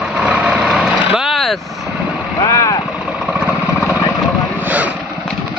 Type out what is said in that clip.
बस।